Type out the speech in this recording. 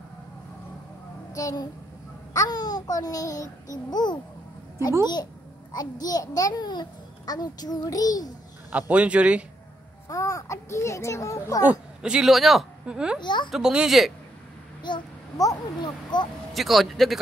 Den ang koneh tibu. Tibu? Adiak den ang curi. Apo yang curi? Ah, adiak cik ko. Oh, nyo ciloknyo? Yo. Tu bongi, Cik? Yo, bau nyo kok. Cik ko, jaga.